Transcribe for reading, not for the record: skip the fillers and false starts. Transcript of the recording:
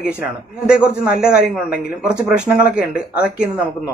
ആണ്. ഇങ്ങനത്തെ കുറച്ച് നല്ല കാര്യങ്ങളുണ്ടെങ്കിലും കുറച്ച് പ്രശ്നങ്ങളൊക്കെ ഉണ്ട്. അതൊക്കെ ഇന്ന് നമുക്ക് നോക്കാം.